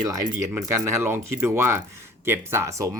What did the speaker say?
หลายเหรียญเหมือนกันนะฮะลองคิดดูว่าเก็บสะสม